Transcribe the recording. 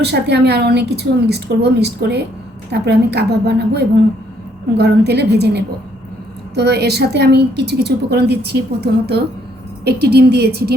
সাথে আমি আর অনেক কিছু মিক্সড করব, মিক্সড করে তারপরে আমি কাবাব বানাবো এবং গরম তেলে ভেজে নেব। তো এর সাথে আমি কিছু কিছু উপকরণ দিচ্ছি। প্রথমত একটি ডিম দিয়েছি। ডিম।